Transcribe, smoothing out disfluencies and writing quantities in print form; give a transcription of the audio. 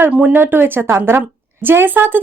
മുന്നോട്ടുവെച്ച തന്ത്രം. ജയസാധ്യത.